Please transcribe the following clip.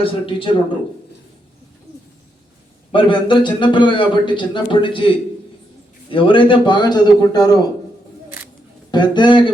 టీచర్లు ఉండరు. మరి మీ అందరూ చిన్నపిల్లలు కాబట్టి చిన్నప్పటి నుంచి ఎవరైతే బాగా చదువుకుంటారో పెద్ద.